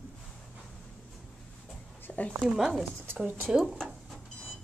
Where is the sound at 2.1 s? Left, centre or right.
Left.